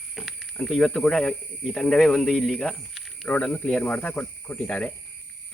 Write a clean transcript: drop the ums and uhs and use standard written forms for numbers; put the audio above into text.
ಅಂತೂ ಇವತ್ತು ಕೂಡ ಈ ತಂಡವೇ ಒಂದು ಇಲ್ಲಿಗ ರೋಡನ್ನು ಕ್ಲಿಯರ್ ಮಾಡ್ತಾ ಕೊಟ್ಟಿದ್ದಾರೆ.